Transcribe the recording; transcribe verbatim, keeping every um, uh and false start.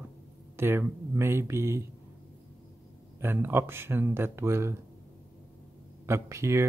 There may be an option that will appear.